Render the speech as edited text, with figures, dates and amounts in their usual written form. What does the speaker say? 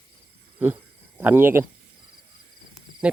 ตามเมียกัน